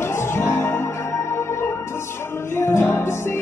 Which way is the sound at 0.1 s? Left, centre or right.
Left.